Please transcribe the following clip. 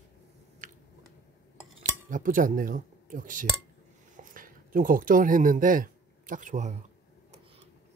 나쁘지 않네요. 역시 좀 걱정을 했는데 딱 좋아요.